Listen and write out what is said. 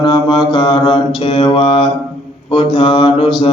Namakārañceva buddhānussati